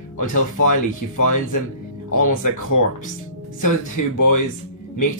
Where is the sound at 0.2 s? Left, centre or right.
Left.